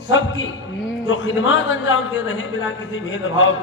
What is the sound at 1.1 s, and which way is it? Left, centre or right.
A man's voice, left.